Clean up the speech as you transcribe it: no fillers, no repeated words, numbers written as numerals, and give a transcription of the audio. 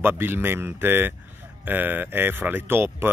Probabilmente è fra le top.